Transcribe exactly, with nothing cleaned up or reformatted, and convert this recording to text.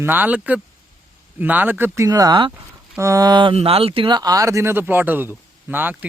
ನಾಲ್ಕು ನಾಲ್ಕು ತಿಂಗಳ ನಾಲ್ಕು ತಿಂಗಳ ಆರು ದಿನದ ಪ್ಲಾಟ್ ಅದು. ನಾಲ್ಕು.